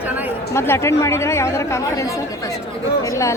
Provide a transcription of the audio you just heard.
ಮೊದಲು ಅಟೆಂಡ್ ಮಾಡಿದ್ರಾ ಯಾವ್ದಾರ ಕಾನ್ಫರೆನ್ಸ್? ಇಲ್ಲ.